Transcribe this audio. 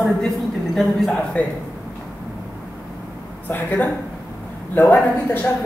ال default اللي ال database عارفاه، صح كده؟ لو أنا جيت اشغل.